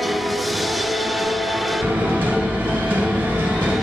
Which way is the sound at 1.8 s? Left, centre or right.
Right.